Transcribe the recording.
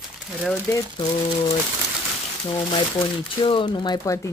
Rău de tot. Nu mai pot nici eu, nu mai poate.